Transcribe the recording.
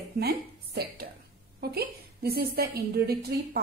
Segment sector. Okay, this is the introductory part.